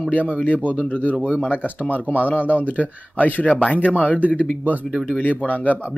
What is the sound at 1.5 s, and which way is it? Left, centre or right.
Speech, left.